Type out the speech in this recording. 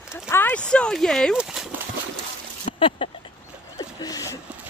I saw you.